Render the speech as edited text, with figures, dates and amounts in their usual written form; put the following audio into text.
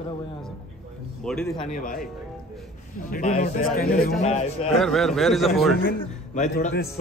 Body दिखानी है भाई। Where is the fold? भाई थोड़ा।